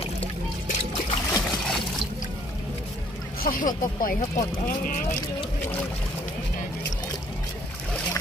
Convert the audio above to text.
Không có quầy hết quần.